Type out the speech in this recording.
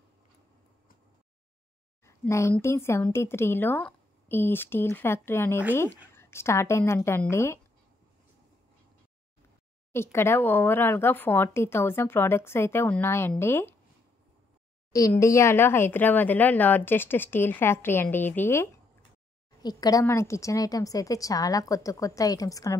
1973లో ఈ steel factory అనేది start అయిందంటండి. ఇక్కడ ఓవరాల్గా 40,000 ప్రోడక్ట్స్ అయితే ఉన్నాయండి. ఇండియాలో హైదరాబాద్లో largest steel factory అండి ఇది. ఇక్కడ మన కిచెన్ ఐటమ్స్ అయితే చాలా కొత్త కొత్త ఐటమ్స్.